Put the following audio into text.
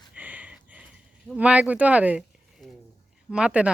মায়ে কইতো হারে মাতে না।